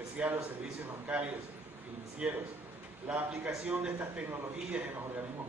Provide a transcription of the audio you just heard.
Especial los servicios bancarios, financieros, la aplicación de estas tecnologías en los organismos.